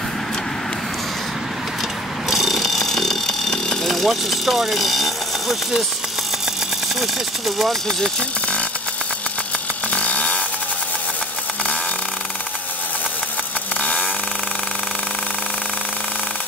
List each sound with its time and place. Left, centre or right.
2.2 s jackhammer: centre
3.8 s speech: centre
7.0 s speech: centre
9.9 s chainsaw: left